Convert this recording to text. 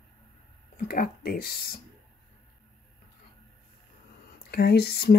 Look at this. Guys,